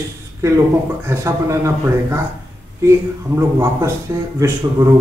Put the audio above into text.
के लोगों को ऐसा बनाना पड़ेगा कि हम लोग वापस से विश्व गुरु।